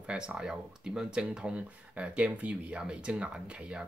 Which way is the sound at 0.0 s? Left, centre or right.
Right.